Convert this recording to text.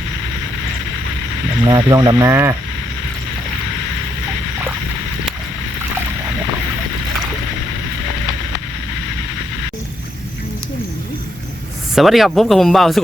ดำนาพี่น้องดำนา สวัสดีครับผมกับผมบ่าวส